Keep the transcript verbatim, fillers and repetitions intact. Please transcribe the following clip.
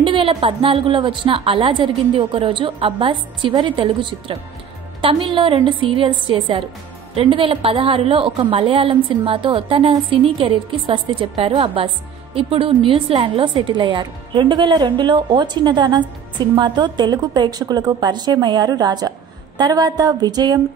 రెండు వేల పద్నాలుగులో వచ్చిన అలా జరిగింది ఒకరోజు అబ్బాస్ చివరి తెలుగు చిత్రం. తమిళ్లో రెండు సీరియల్స్ చేశారు. రెండు వేల పదహారులో ఒక మలయాళం సినిమాతో తన సినీ కెరీర్కి స్వస్తి చెప్పారు అబ్బాస్. ఇప్పుడు న్యూజిలాండ్లో సెటిల్ అయ్యారు. రెండు వేల రెండులో ఓ చిన్నదాన సినిమాతో తెలుగు ప్రేక్షకులకు పరిచయం అయ్యారు రాజా. తర్వాత విజయం.